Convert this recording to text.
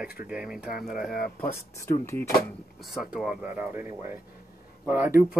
Extra gaming time that I have. Plus, student teaching sucked a lot of that out anyway. But I do play.